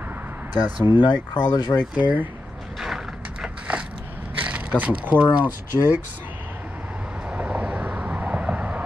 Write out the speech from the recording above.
Got some night crawlers right there. Got some 1/4 ounce jigs.